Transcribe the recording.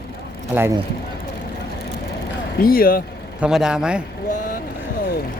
อะไรเนี่ย มีเหรอ ธรรมดาไหม ว้าว